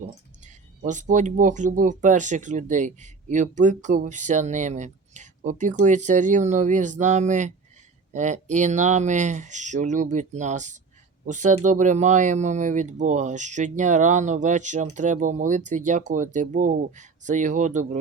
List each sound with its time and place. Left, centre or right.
0.0 s speech: right